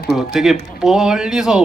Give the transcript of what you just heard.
되게 멀리서.